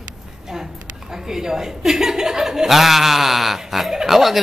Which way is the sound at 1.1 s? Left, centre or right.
Centre.